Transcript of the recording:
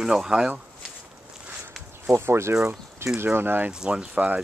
Ohio, 440-209-15.